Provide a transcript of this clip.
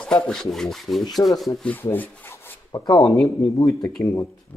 Достаточно, значит, мы еще раз напитываем, пока он не будет таким вот.